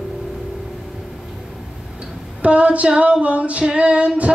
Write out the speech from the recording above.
把脚往前踏。